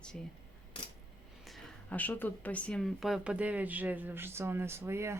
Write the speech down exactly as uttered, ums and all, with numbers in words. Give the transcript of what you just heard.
А що тут по сім, по, по дев'ять жезлів? Що це вони своє?